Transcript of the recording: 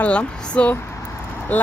পারলাম। সো।